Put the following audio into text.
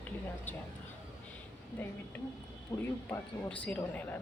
ಇಡ್ಲಿ ಆಚೆ ಅಂತ. ದಯವಿಟ್ಟು ಪುಡಿ ಉಪ್ಪಾಕಿ ಒರೆಸಿರೋ ನೆಲ.